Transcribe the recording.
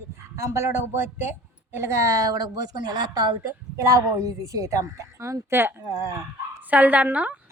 అంబలు ఉడకపోతే ఇలాగా ఉడకపోసుకొని ఇలా తాగితే ఇలా పోయేది చేతంత. అంతే. చలిదన్నం.